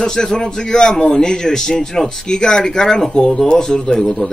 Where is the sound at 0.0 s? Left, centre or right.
Centre.